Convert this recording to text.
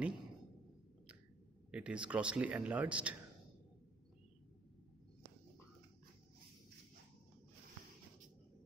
It is grossly enlarged.